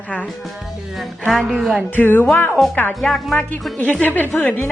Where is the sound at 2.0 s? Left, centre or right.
Left.